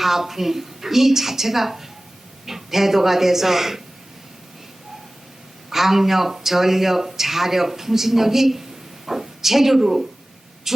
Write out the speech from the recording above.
하풍 이 자체가 대도가 돼서 광력, 전력, 자력, 통신력이 재료로.